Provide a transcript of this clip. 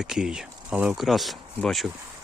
Такий, але окрас бачу.